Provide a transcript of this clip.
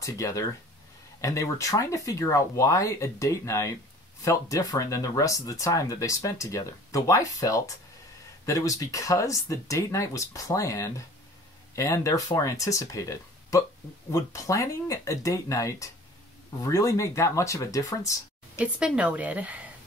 Together, and they were trying to figure out why a date night felt different than the rest of the time that they spent together. The wife felt that it was because the date night was planned and therefore anticipated. But would planning a date night really make that much of a difference? It's been noted.